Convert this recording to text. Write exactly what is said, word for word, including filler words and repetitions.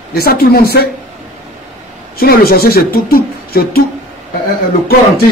Et ça, tout le monde sait. Sinon, le sorcier, c'est tout, tout, c'est tout euh, le corps entier.